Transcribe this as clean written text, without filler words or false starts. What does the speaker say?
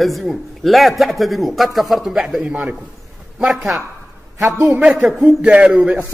Yastahzi'uun laa tactadiruu qad kafartum bacda iimaanikum. Marka hadduu marka ku gaaloobay.